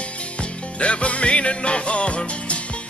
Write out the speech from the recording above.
Never meaning no harm.